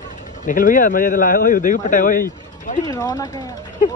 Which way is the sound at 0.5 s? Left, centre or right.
Left.